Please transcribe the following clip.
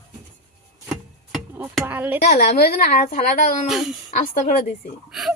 ও পারলে। তাহলে আমি ওই জন্য থালাটা আস্তা করে দিছি।